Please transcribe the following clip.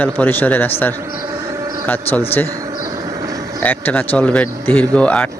পরিসরে রাস্তার কাজ চলছে। একটানা চলবে দীর্ঘ 8।